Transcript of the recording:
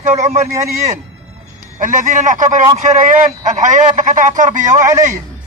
والعمال المهنيين الذين نعتبرهم شريان الحياة لقطاع التربية، وعليه.